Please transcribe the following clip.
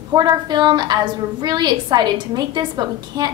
Support our film, as we're really excited to make this, but we can't